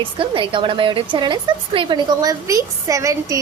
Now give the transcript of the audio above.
மறக்காம நம்ம யூடியூப் சேனலை சப்ஸ்கிரைப் பண்ணிக்கோங்க. வீக் 17.